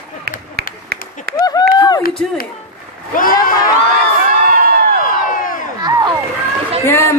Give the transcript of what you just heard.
How are you doing? Yeah.